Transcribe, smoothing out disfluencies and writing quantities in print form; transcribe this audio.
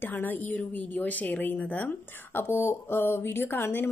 ആണ് ഈ ഒരു വീഡിയോ ഷെയർ ചെയ്യുന്നത്. അപ്പോൾ വീഡിയോ കാണുന്നതിന്